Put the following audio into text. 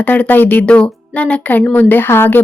ಮಾತಾಡ್ತಾ ಇದ್ದಿದ್ದು ನನ್ನ ಕಣ್ಮುಂದೆ ಹಾಗೆ.